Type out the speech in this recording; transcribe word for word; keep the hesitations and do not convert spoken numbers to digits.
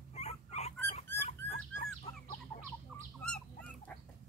(no speech)